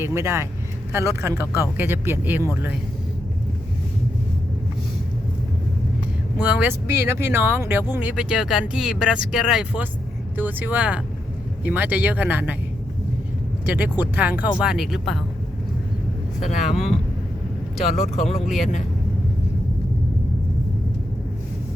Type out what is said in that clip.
องไม่ได้ ถ้ารถคันเก่าๆแกจะเปลี่ยนเองหมดเลย เมืองเวสบี้นะพี่น้อง เดี๋ยวพรุ่งนี้ไปเจอกันที่บรัสเกไรฟอสดูซิว่า หิมะจะเยอะขนาดไหน จะได้ขุดทางเข้าบ้านอีกหรือเปล่า สนาม จอดรถของโรงเรียนนะ